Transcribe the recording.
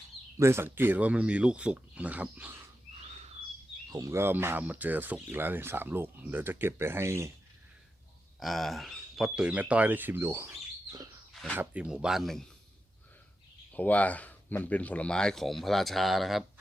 ได้สังเกตว่ามันมีลูกสุกนะครับ ผมก็มาเจอสุกอีกแล้วเนี่ยสามลูก เดี๋ยวจะเก็บไปให้ พ่อตุ๋ยแม่ต้อยได้ชิมดู นะครับ อีกหมู่บ้านหนึ่ง เพราะว่ามันเป็นผลไม้ของพระราชานะครับ